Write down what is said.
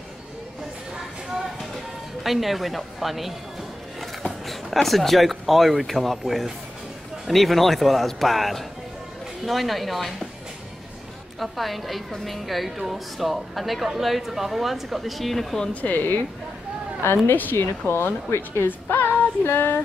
I know we're not funny. That's a joke I would come up with. And even I thought that was bad. 9.99. I found a flamingo doorstop and they got loads of other ones. I got this unicorn too. And this unicorn, which is fabulous.